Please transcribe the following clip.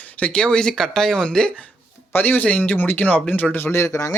So KYC கட்டாயம் வந்து பதிவு செஞ்சு முடிக்கணும் அப்படின்னு சொல்லிட்டு சொல்லியிருக்கிறாங்க.